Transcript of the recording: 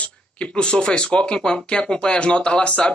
Que para o SofaScore, quem acompanha as notas lá sabe.